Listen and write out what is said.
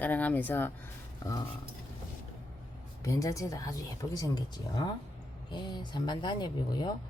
따라가면서 변 자체도 아주 예쁘게 생겼지요. 예, 3반 단엽이고요.